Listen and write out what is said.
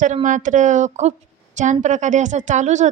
तर मात्र खूप छान प्रकारे असं चालूच होतं.